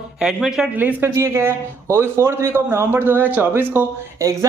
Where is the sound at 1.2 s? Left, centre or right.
Right.